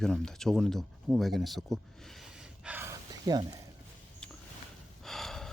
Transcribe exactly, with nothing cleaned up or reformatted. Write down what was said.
발견합니다. 저번에도 한번 발견했었고, 하, 특이하네. 하.